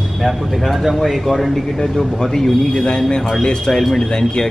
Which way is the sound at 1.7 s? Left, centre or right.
Centre.